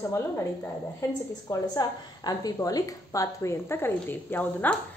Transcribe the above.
ಅಲ್ಲೂ ನಡೀತಾ ಇದೆ. Hence it is called as a amphibolic pathway ಅಂತ ಕರಿತೀವಿ. ಯಾವುದನ್ನ?